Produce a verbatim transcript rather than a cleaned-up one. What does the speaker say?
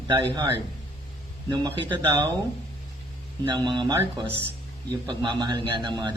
Die hard. Nung makita daw ng mga Marcos yung pagmamahal nga ng mga